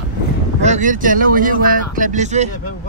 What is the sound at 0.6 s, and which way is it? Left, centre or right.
Speech, right.